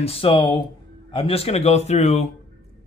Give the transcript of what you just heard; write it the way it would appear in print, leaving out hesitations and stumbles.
And so I'm just going to go through.